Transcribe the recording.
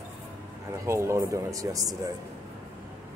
I had a whole load of donuts yesterday.